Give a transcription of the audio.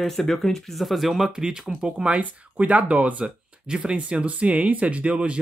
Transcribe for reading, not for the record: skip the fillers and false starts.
Percebeu que a gente precisa fazer uma crítica um pouco mais cuidadosa, diferenciando ciência de ideologia.